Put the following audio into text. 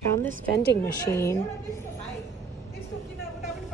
Found this vending machine.